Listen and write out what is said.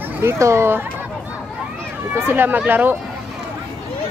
Dito. Dito sila maglaro.